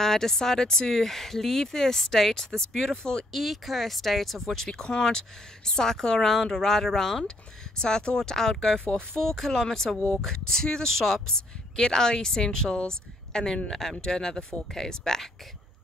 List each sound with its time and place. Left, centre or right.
0.0 s speech: centre
3.3 s speech: centre
4.6 s speech: centre